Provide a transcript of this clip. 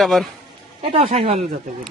আবার? এটাও শাহিওয়াল জাতের গরু।